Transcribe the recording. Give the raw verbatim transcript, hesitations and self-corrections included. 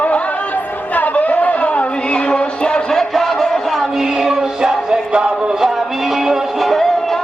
Boża miłość jak rzeka, Boża miłość jak rzeka, Boża miłość.